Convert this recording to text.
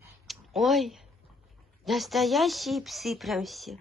Ой, настоящие псы прям все.